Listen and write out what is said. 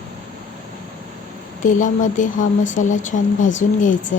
तेलामध्ये हा मसाला छान भाजून घ्यायचा.